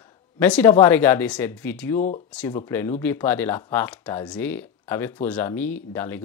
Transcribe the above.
Merci d'avoir regardé cette vidéo. S'il vous plaît, n'oubliez pas de la partager avec vos amis dans les